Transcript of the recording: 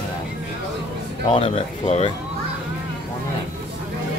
I want a McFlurry.